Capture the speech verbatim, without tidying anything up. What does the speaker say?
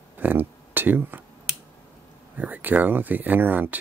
Then two. There we go. The inner on two.